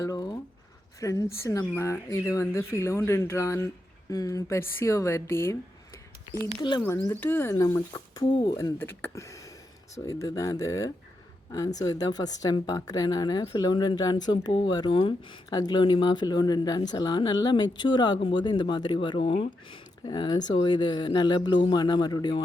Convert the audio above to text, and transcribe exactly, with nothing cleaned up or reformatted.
Hello friends, நம்ம இது வந்து ஃபிலோடென்ட்ரான் பெர்சியோ வர்டி. இதில் வந்துட்டு நமக்கு பூ வந்திருக்கு. ஸோ இதுதான் அது. ஸோ இதுதான் ஃபஸ்ட் டைம் பார்க்குறேன் நான். ஃபிலோடென்ட்ரான்ஸும் பூ வரும். அக்லோனிமா ஃபிலோடென்ட்ரான்ஸ் எல்லாம் நல்லா மெச்சூர் ஆகும்போது இந்த மாதிரி வரும். ஸோ இது நல்லா ப்ளூமானா மறுபடியும்.